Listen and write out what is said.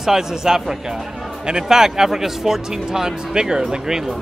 Size as Africa. And in fact, Africa is 14 times bigger than Greenland.